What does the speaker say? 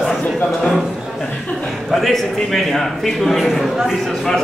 Pa gde si ti meni, a? Ti tu meni, ti sa.